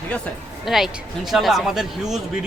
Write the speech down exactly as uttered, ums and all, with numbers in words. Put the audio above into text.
ঠিক আছে? রাইট। ইনশাআল্লাহ আমাদের হিউজ ভিডিও।